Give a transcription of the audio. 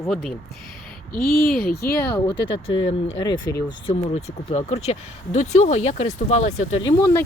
Води. І є от этот рефері в цьому році купила. Коротше, до цього я користувалася от лимонна.